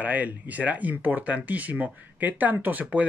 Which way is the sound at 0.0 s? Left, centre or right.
Right.